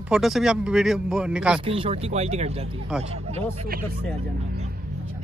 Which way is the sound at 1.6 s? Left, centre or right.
Centre.